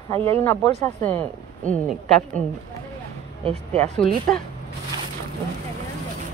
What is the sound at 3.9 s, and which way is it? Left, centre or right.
Speech, centre.